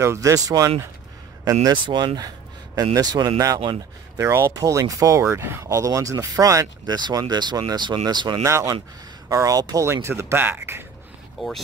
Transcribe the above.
So this one and this one and this one and that one, they're all pulling forward. All the ones in the front, this one, this one, this one, this one, and that one, are all pulling to the back. Or